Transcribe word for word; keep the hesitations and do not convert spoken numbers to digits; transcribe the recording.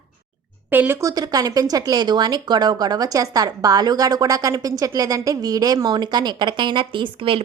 పెళ్లి కూతురు కనిపించట్లేదు అని గొడవ గొడవ చేస్తారు. బాలుగాడు కూడా కనిపించట్లేదంటే వీడే మౌనికని ఎక్కడికైనా తీసుకువెళ్ళి.